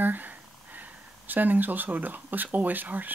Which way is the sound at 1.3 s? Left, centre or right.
Right.